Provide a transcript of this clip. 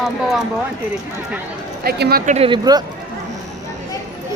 ಅಂಬವ ಅಂಬವ ಅಂತೀರಿ. ಆಕಿ ಮಕ್ಕಳು ಇಬ್ರು.